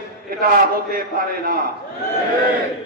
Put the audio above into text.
এটা হতে পারে না।